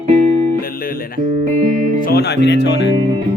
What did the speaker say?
ลื่นๆเลยนะ โชว์หน่อยพี่เนทโชว์หน่อย